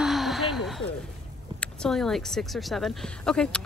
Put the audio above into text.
It's only like 6 or 7. Okay.